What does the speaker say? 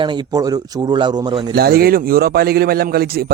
ഇപ്പോൾ ഒരു ചൂടുള്ള റൂമർ വന്നത്. ലാലിഗയിലും യൂറോപ്പ ലീഗിലുമെല്ലാം കളിച്ച്